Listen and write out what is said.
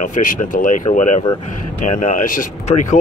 fishing at the lake or whatever. And it's just pretty cool.